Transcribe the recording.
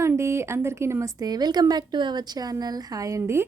అండి, అందరికీ నమస్తే. Welcome back to our channel. Hi అండి.